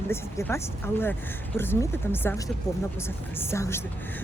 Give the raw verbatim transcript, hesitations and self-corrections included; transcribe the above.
десять-п'ятнадцять, але ви розумієте, там завжди повна посадка. Завжди.